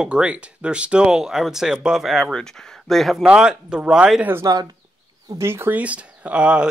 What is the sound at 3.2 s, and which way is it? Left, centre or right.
Speech, centre.